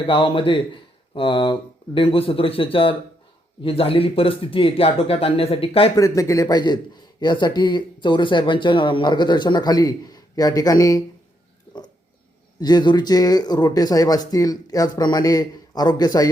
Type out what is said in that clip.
गावामध्ये डेंग्यू सदृश्याच्या ही झालेली परिस्थिती आहे ती आटोक्यात आणण्यासाठी काय प्रयत्न केले पाहिजेत, यासाठी चौरे साहेबांच्या मार्गदर्शनाखाली या ठिकाणी जेजुरीचे रोटे साहेब असतील, त्याचप्रमाणे आरोग्य सहाय्यक.